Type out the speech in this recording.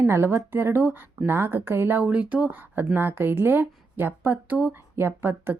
42, 4 ಕೈಲ ಉಳಿತು, 14 ಐದಲೇ 70, 70.